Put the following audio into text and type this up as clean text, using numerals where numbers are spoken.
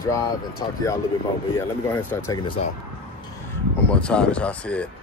Drive and talk to y'all a little bit more. But yeah, let me go ahead and start taking this off. One more time, as y'all see it.